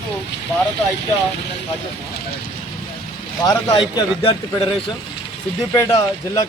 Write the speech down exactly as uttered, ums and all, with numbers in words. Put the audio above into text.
భారత ఐక్య భారత ఐక్య విద్యార్థి ఫెడరేషన్ సిద్దిపేట జిల్లా.